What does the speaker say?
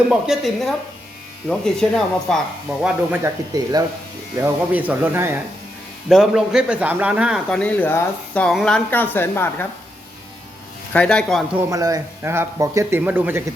บอกเจ๊ติ๋มนะครับ หลวงกิจ Channel มาฝากบอกว่าดูมาจากกิติแล้วเดี๋ยวก็มีส่วนลดให้ฮะ เดิมลงคลิปไป3.5 ล้านตอนนี้เหลือ2.9 ล้านบาทครับ ใครได้ก่อนโทรมาเลยนะครับ บอกเจ๊ติ๋มมาดูมาจากกิ